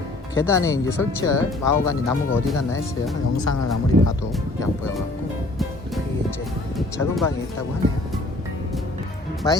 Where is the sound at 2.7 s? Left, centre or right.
Centre.